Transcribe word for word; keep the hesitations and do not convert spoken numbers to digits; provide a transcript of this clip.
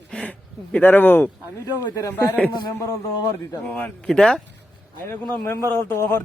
কিতা রে বউ? আমি তো কইতাম বাইরে কোনো মেম্বার হল তো অফার দিতাম। কিতা? বাইরে কোনো মেম্বার হল তো অফার।